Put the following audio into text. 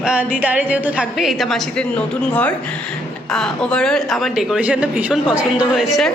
দিদারে যেহেতু থাকবে, এইটা মাসিদের নতুন ঘর। ওভারঅল আমার ডেকোরেশনটা ভীষণ পছন্দ হয়েছে।